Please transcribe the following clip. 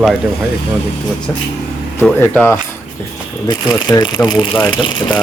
Item হয় এখানে দেখতে পাচ্ছেন। তো এটা দেখতে পাচ্ছেন, এটা মুরগা আইটেম, এটা।